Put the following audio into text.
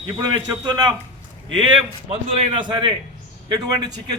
ఇప్పుడు మేము చెప్తున్నాం, ఏ మందులైనా సరే ఎటువంటి చికిత్స.